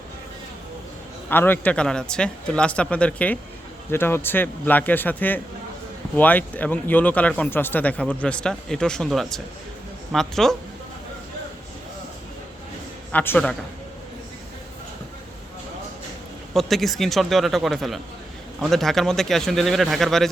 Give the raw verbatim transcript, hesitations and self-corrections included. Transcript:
আরও একটা কালার আছে। তো লাস্ট আপনাদেরকে যেটা হচ্ছে ব্ল্যাকের সাথে হোয়াইট এবং ইয়েলো কালার কন্ট্রাস্টটা দেখাবো ড্রেসটা, এটাও সুন্দর আছে। মাত্র আটশো টাকা। প্রত্যেকে স্ক্রিনশট দিয়ে অর্ডারটা করে ফেলবেন। আমাদের ঢাকার মধ্যে cash on delivery, ঢাকার বাইরে।